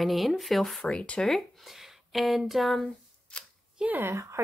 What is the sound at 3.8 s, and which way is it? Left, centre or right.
Speech, right.